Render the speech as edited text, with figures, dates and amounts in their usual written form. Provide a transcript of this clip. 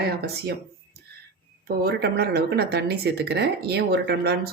அவசியம். இப்போ ஒரு டம்ளர் அளவுக்கு நான் தண்ணி சேர்த்துக்கிறேன். ஏன் ஒரு டம்ளர்னு